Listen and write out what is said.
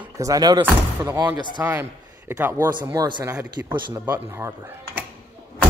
Because I noticed for the longest time, it got worse and worse, and I had to keep pushing the button harder.